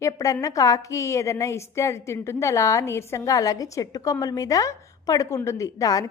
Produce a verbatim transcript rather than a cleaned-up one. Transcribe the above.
ఎప్పుడన్నా కాకి ఏదన్నా ఇస్తే అది తింటుంది. అలా నీరసంగా అలాగే చెట్టు కొమ్మల మీద పడుకుంటుంది. దానికి.